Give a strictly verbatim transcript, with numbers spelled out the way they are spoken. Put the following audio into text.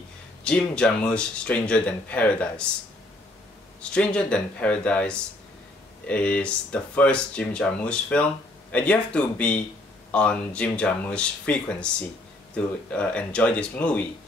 Jim Jarmusch, Stranger Than Paradise. Stranger Than Paradise is the first Jim Jarmusch film, and you have to be on Jim Jarmusch frequency to uh, enjoy this movie.